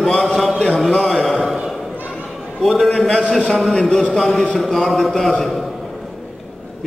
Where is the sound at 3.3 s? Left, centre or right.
Left.